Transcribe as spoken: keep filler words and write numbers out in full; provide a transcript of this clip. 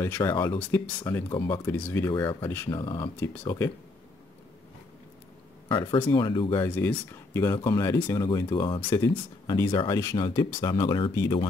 Try all those tips and then come back to this video where I have additional um, tips. Okay. All right, the first thing you wanna do, guys, is you're gonna come like this. You're gonna go into um, settings, and these are additional tips. I'm not gonna repeat the ones.